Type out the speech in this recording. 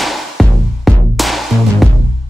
(no speech)